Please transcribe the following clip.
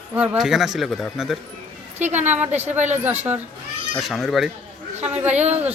ঘর ভাড়া। ঠিকানা ছিল কোথায় আপনাদের? ঠিকানা আমার দেশের বাড়ি হলো যশোর। আর স্বামীর বাড়ি? স্বামীর বাড়িও।